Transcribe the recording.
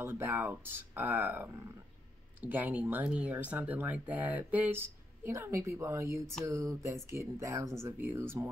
About gaining money or something like that. Bitch, you know how many people on YouTube that's getting thousands of views more